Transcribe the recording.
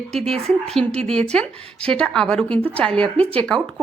দিয়েছেন, থিমটি দিয়েছেন, সেটা আবারও কিন্তু চাইলে আপনি চেক আউট।